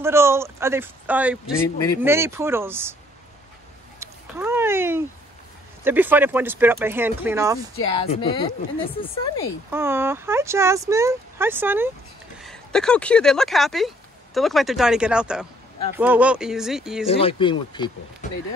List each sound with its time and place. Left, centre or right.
0.0 s speech: centre
1.6 s speech: centre
2.0 s speech: centre
4.0 s a sound: centre
5.9 s speech: centre
7.8 s speech: centre
9.7 s speech: centre
17.0 s speech: centre